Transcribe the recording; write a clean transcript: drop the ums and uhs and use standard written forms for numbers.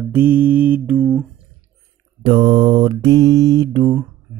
Di, du, do, di, du.